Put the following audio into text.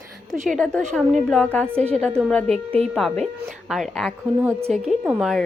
তো সেটা তো সামনে ব্লগ আসছে, সেটা তোমরা দেখতেই পাবে। আর এখন হচ্ছে কি তোমার।